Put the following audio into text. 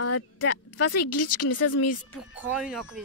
Това са иглички, не са змии. Спокойно, ако ви.